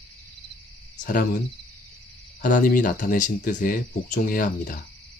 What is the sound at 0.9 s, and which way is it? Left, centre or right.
Speech, left.